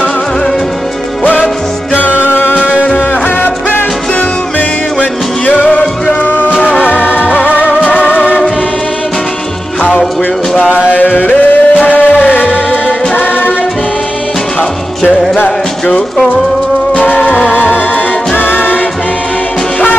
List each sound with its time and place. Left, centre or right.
2.0 s music: left
2.5 s music: left
6.2 s music: left
10.7 s music: right
11.0 s music: left
13.1 s music: left
16.9 s music: left
17.5 s music: left